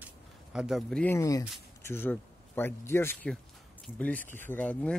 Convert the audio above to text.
одобрении, чужой поддержке близких и родных.